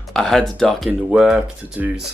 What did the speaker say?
I had to duck into work to do